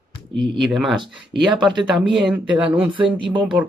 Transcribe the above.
Y demás. Y aparte también te dan un céntimo por